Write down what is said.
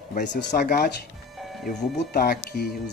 Vai ser o Sagat. Eu vou botar aqui o